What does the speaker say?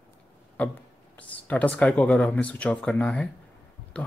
अब टाटा स्काई को अगर हमें स्विच ऑफ करना है तो।